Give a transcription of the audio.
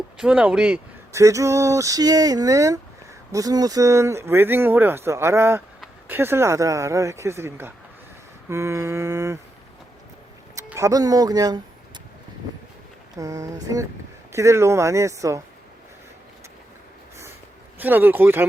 주은아, 우리 제주시에 있는 무슨 무슨 웨딩홀에 왔어. 아라 캐슬, 아라 캐슬인가. 밥은 뭐 그냥 기대를 너무 많이 했어. 주은아, 너 거기 잘.